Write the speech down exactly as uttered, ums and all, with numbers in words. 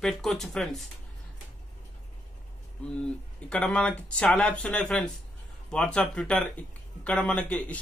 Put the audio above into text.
పెట్టుకోవచ్చు ఫ్రెండ్స్. ఇక్కడ మనకి చాలా యాప్స్ ఉన్నాయి ఫ్రెండ్స్. వాట్సాప్, ట్విట్టర్, ఇక్కడ మనకి.